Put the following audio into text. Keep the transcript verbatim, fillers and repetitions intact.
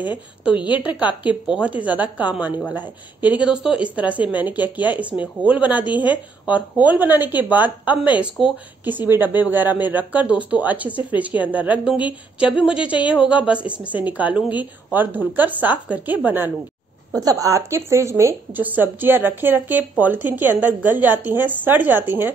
हैं, तो ये ट्रिक आपके बहुत ही ज्यादा काम आने वाला है। ये देखिए दोस्तों, इस तरह से मैंने क्या किया, इसमें होल बना दिए हैं और होल बनाने के बाद अब मैं इसको किसी भी डब्बे वगैरह में रखकर दोस्तों अच्छे से फ्रिज के अंदर रख दूंगी। जब भी मुझे चाहिए होगा बस इसमें से निकालूंगी और धुलकर साफ करके बना लूंगी। मतलब आपके फ्रिज में जो सब्जियां रखे रखे पॉलिथीन के अंदर गल जाती हैं, सड़ जाती हैं।